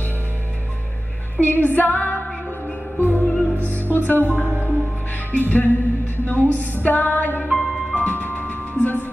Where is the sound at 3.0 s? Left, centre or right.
Right.